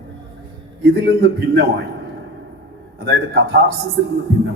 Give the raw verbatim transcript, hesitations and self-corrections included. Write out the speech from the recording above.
ഇതിൽ നിന്ന് ഭിന്നമായി, അതായത് കഥാർസിസിൽ നിന്ന് ഭിന്നമായി.